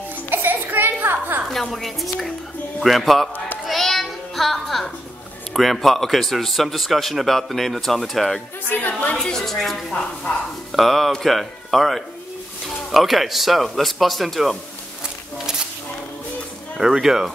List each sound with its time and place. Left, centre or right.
0.3 s music: right
1.5 s a man's voice: centre
3.6 s music: centre
5.5 s a man's voice: centre
8.6 s a woman's voice: left
9.1 s a woman's voice: centre
16.7 s speech: centre